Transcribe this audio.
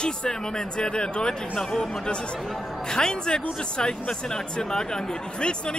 Schießt er im Moment sehr, sehr deutlich nach oben und das ist kein sehr gutes Zeichen, was den Aktienmarkt angeht. Ich will es noch nicht.